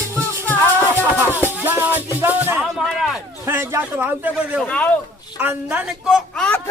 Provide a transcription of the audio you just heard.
जा आरती गाओ ने। हाँ महाराज। है, जा तो भावते को दो। सुनाओ। अंधन को आँख।